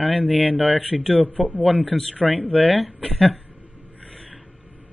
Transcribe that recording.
And in the end I actually do put one constraint there.